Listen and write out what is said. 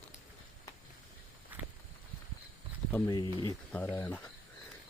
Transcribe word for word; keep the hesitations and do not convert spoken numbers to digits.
അമ്മേ Narayana.